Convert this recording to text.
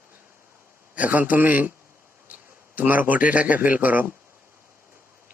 এখন তুমি তোমার বডিটাকে ফিল করো।